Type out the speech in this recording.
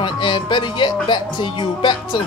And better yet, back to you. Back to